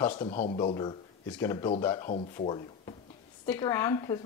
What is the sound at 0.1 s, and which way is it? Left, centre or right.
Speech, left.